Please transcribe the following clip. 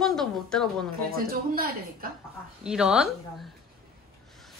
번도 못 들어보는 거거든. 그래, 쟤 좀 혼나야 되니까. 이런. 이런.